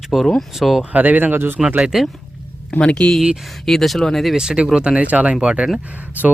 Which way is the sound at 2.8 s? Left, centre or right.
Left.